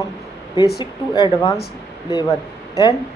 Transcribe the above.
Basic to advanced level and.